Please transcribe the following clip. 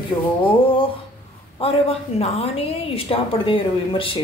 ಅಯ್ಯೋ ಅರೆ ವಾ, ನಾನೇ ಇಷ್ಟಪಡದೇ ಇರೋ ವಿಮರ್ಶೆ.